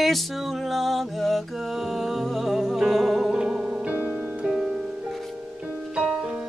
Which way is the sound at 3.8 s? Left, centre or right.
Right.